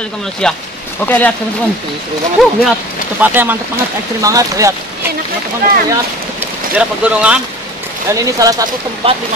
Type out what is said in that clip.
Manusia. Oke, lihat teman-teman. Lihat tempatnya mantep banget, ekstrim banget. Lihat. Teman-teman bisa lihat daerah pegunungan. Dan ini salah satu tempat di